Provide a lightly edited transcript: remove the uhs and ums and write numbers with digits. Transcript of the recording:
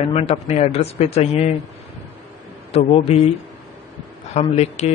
Assignment अपने address पे चाहिए तो वो भी हम लिख के।